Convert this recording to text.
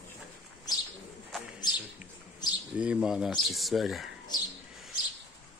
Ima, znači, svega.